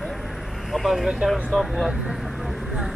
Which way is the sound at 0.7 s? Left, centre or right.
Centre.